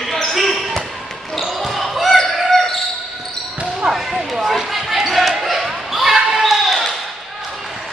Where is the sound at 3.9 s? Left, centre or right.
Centre.